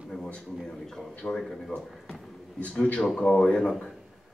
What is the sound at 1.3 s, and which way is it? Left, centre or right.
A man's voice, centre.